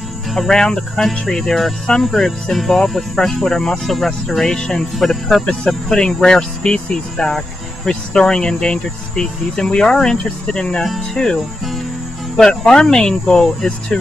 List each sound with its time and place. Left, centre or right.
0.3 s speech: centre
4.9 s speech: centre
5.9 s speech: centre
11.2 s speech: centre
12.4 s speech: centre